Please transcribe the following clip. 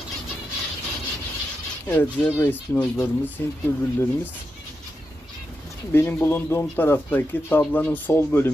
Evet, zebra ispinozlarımız, Hint bülbüllerimiz. Benim bulunduğum taraftaki tablanın sol bölümü.